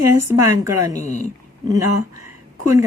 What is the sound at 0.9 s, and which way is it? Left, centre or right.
Speech, left.